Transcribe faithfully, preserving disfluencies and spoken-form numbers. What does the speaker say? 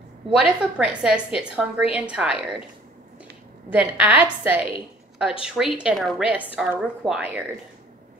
What if a princess gets hungry and tired? Then I'd say a treat and a rest are required.